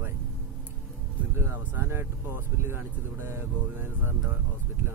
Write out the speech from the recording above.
എന്നിട്ട് അവസാനമായിട്ട് ഇപ്പോൾ ഹോസ്പിറ്റലിൽ കാണിച്ചത് ഇവിടെ ഗോപിനാഥൻ സാറിന്റെ ഹോസ്പിറ്റലാണ്.